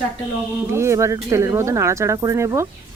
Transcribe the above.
দিয়ে এবার একটু তেলের মধ্যে নাড়াচাড়া করে নেব।